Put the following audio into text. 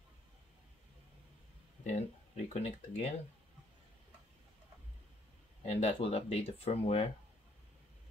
Then reconnect again, and that will update the firmware.